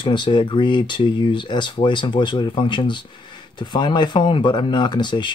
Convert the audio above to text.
Going to say agree to use S-Voice and voice-related functions to find my phone, but I'm not going to say.